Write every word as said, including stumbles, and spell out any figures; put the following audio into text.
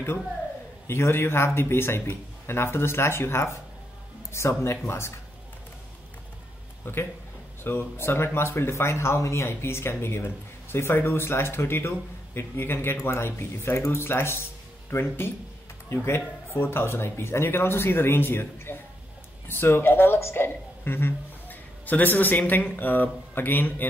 Here you have the base I P, and after the slash you have subnet mask. Okay, so subnet mask will define how many I Ps can be given. So if I do slash thirty-two, it, you can get one I P. If I do slash twenty, you get four thousand I Ps, and you can also see the range here. So yeah, that looks good. Mm-hmm. So this is the same thing uh, again in.